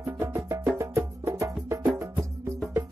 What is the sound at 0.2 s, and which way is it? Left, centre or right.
Music, right.